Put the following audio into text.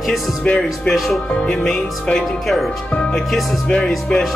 Kiss is very special. It means faith and courage. A kiss is very special.